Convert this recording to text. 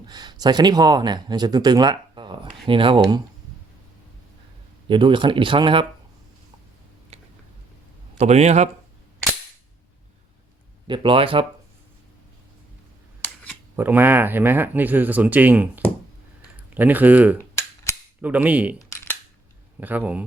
ใส่แค่นี้พอเนี่ยมันจะตึงๆละนี่นะครับผม เดี๋ยวดูอีกครั้งนะครับ ต่อไปนี้นะครับ เรียบร้อยครับ เปิดออกมาเห็นไหมฮะนี่คือกระสุนจริง และนี่คือ ลูกดัมมี่ นะครับผม